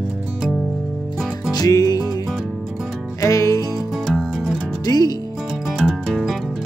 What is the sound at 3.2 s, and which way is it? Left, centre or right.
Music, left.